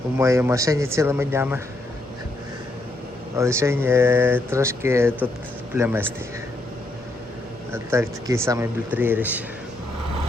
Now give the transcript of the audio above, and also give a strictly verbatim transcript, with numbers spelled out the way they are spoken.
В моїй машині цілими днями. Лише е, трошки тут плямистий. А так, такий самий бультер'єріще.